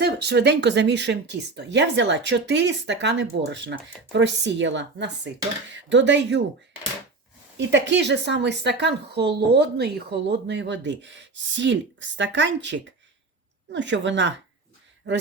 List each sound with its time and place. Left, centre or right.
0.0 s speech: right
7.7 s speech: right